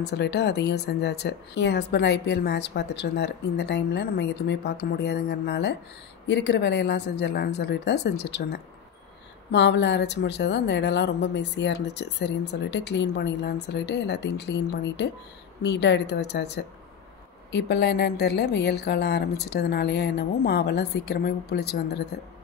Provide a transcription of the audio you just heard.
சொல்லிட்டு அதையும் செஞ்சாச்சு. என் husband IPL match பார்த்துட்டு இருந்தார். இந்த டைமில் நம்ம எதுவுமே பார்க்க முடியாதுங்கிறனால இருக்கிற வேலையெல்லாம் செஞ்சிடலான்னு சொல்லிட்டு தான் செஞ்சிட்ருந்தேன். மாவில் அரைச்சி முடிச்சதும் அந்த இடம்லாம் ரொம்ப மெஸ்ஸியாக இருந்துச்சு. சரின்னு சொல்லிட்டு க்ளீன் பண்ணிடலான்னு சொல்லிட்டு எல்லாத்தையும் க்ளீன் பண்ணிவிட்டு நீட்டாக எடுத்து வச்சாச்சு. இப்போல்லாம் என்னன்னு தெரில, வெயில் காலம் ஆரம்பிச்சிட்டதுனாலையோ என்னவோ மாவெல்லாம் சீக்கிரமே புளிச்சு வந்துடுது.